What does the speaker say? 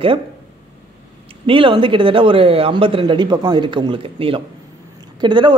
நீளம் வந்து கிட்டத்தட்ட ஒரு 52 அடி பக்கம் இருக்குது உங்களுக்கு நீளம். கிட்டத்தட்ட ஒரு